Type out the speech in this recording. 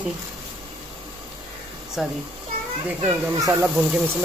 सारी देख रहे होंगे मसाला भून के।